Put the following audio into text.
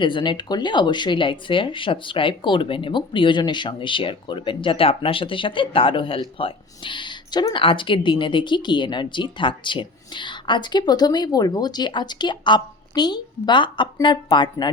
Resonate করলে অবশ্যই like, share, subscribe করবেন এবং প্রিয়জনের সঙ্গে শেয়ার করবেন, যাতে আপনার সাথে সাথে তারও হেল্প হয়। চলুন আজকের দিনে দেখি কী এনার্জি থাকছে। আজকে প্রথমেই বলবো যে আজকে আপনি বা আপনার পার্টনার।